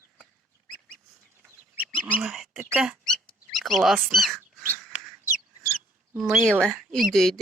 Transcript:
Ой, таке класне. Миле. Іди, йди.